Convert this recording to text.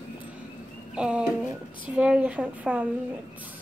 And it's very different from its